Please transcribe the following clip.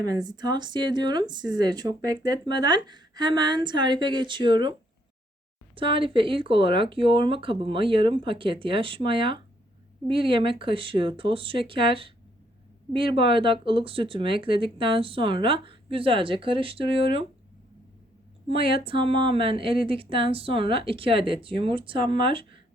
Denemenizi tavsiye ediyorum. Sizleri çok bekletmeden hemen tarife geçiyorum. Tarife ilk olarak yoğurma kabıma yarım paket yaş maya, 1 yemek kaşığı toz şeker, 1 bardak ılık sütümü ekledikten sonra güzelce karıştırıyorum. Maya tamamen eridikten sonra 2 adet yumurtam var.